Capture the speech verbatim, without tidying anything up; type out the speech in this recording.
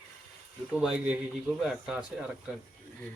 দুটো বাইক রেখে কী করবো, একটা আছে আর একটা।